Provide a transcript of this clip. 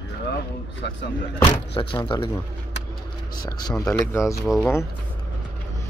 Yo'q, u 80 talik. 80 talikmi? 80 talik gaz ballon.